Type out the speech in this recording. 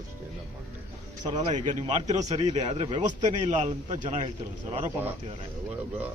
ವ್ಯವಸ್ಥೆಯನ್ನು ಮಾಡ್ತೀವಿ. ಸರ್, ಅಲ್ಲ, ಈಗ ನೀವು ಮಾಡ್ತಿರೋ ಸರಿ ಇದೆ, ಆದ್ರೆ ವ್ಯವಸ್ಥೆನೇ ಇಲ್ಲ ಅಂತ ಜನ ಹೇಳ್ತಿರೋದು ಸರ್, ಆರೋಪ ಮಾಡ್ತಿದ್ದಾರೆ.